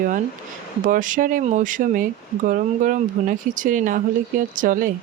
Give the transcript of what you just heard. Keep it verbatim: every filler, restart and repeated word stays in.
বর্ষার এই মৌসুমে গরম গরম ভুনা খিচুড়ি না হলে কি আর চলে?